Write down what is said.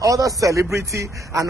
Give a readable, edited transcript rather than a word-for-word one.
Other celebrity and